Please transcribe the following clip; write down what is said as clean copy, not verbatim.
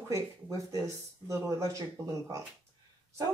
Quick with this little electric balloon pump. So